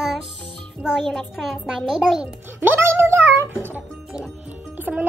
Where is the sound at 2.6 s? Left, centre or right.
Right.